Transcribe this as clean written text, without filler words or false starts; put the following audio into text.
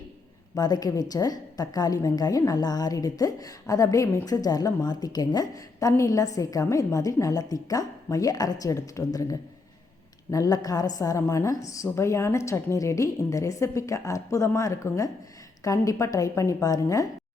வதக்கி வச்ச தக்காளி வெங்காயம் நல்லா ஆறிடுத்து அதை அப்படியே மிக்சர் ஜாரில் மாற்றிக்கங்க. தண்ணியெல்லாம் சேர்க்காம இது மாதிரி நல்லா திக்காக மைய அரைச்சி எடுத்துகிட்டு வந்துடுங்க. நல்ல காரசாரமான சுவையான சட்னி ரெடி. இந்த ரெசிபிக்கு அற்புதமாக இருக்குங்க. கண்டிப்பாக ட்ரை பண்ணி பாருங்கள்.